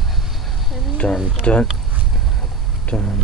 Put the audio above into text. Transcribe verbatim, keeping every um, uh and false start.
Dun dun dun.